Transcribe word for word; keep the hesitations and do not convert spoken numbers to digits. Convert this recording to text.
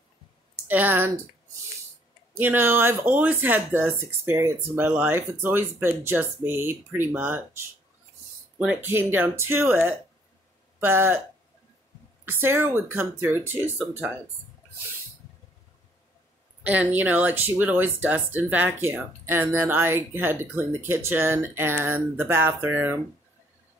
And, you know, I've always had this experience in my life. It's always been just me, pretty much, when it came down to it. But Sarah would come through too sometimes. And, you know, like she would always dust and vacuum. And then I had to clean the kitchen and the bathroom.